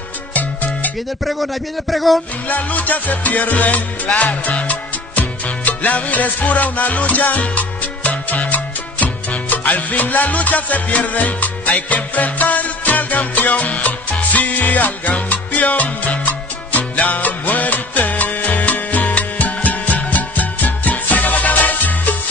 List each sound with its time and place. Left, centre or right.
0.3 s salsa music: left
1.2 s a man's voice: centre
2.4 s music: left